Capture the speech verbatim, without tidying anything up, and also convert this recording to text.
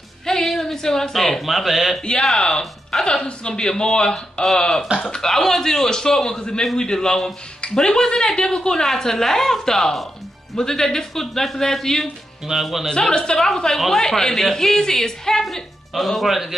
Hey, let me say what I said. Oh, my bad. Yeah, I thought this was gonna be a more, uh, I wanted to do a short one because maybe we did a long one. But it wasn't that difficult not to laugh, though. Was it that difficult not to laugh to you? No, it wasn't. Some of the stuff I was like, what in the heezy is happening? Uh-oh.